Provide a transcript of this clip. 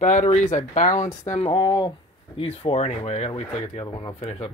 Batteries, I balanced them all. These four anyway. I gotta wait till I get the other one. I'll finish up.